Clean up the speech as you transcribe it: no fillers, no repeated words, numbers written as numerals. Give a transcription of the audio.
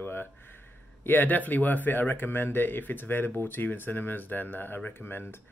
Yeah, definitely worth it. I recommend it. If it's available to you in cinemas, then I recommend.